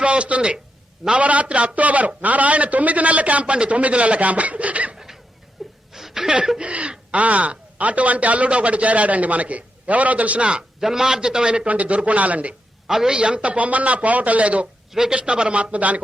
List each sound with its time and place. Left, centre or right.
0.0 s a man's voice: right
5.9 s a sound: centre
6.2 s a man's voice: centre
10.8 s a man's voice: centre; by 12.5 s right
12.9 s speech: centre
13.1 s a man's voice: right
14.9 s a man's voice: centre